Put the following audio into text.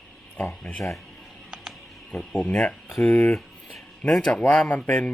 อ๋อ ไม่ใช่ กดปุ่มเนี้ยคือ เนื่องจากว่ามันเป็น